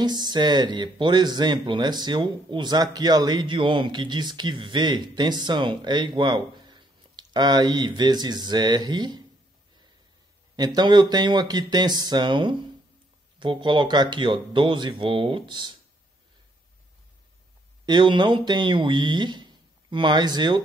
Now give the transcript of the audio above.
Em série. Por exemplo, né, se eu usar aqui a lei de Ohm, que diz que V, tensão, é igual a I vezes R. Então eu tenho aqui tensão, vou colocar aqui, ó, 12 volts. Eu não tenho I, mas eu